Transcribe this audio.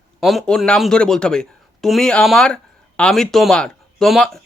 ওর নাম ধরে বলতে হবে, তুমি আমার, আমি তোমার, তোমার।